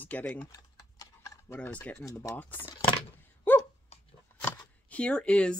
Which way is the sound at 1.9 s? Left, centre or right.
Left.